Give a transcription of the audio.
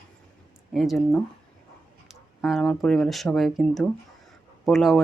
এই জন্য। আর আমার পরিবারের সবাই কিন্তু পোলাও।